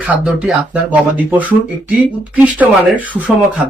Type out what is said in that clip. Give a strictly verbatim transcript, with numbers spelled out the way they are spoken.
খাদ্যটি আপনার গবাদি পশুর একটি উৎকৃষ্ট মানের সুষম খাদ্য।